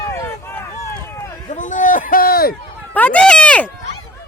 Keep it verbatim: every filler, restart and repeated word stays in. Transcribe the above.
Завали! Пади!